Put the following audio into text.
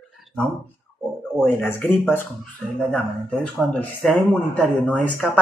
¿no? O de las gripas, como ustedes la llaman. Entonces, cuando el sistema inmunitario no es capaz